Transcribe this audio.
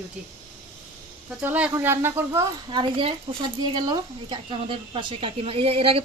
Duty. তো চলো এখন রান্না করব। আর এই যে প্রসাদ দিয়ে গেল এই আমাদের পাশে কাকিমা, এর আগে।